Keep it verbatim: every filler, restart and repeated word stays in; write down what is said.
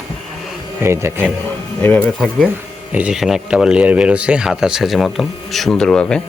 এই দেখেন, এইভাবে থাকবে। এই যেখানে একটা আবার লেয়ার বেরোছে হাতার সাইজের মতন সুন্দরভাবে।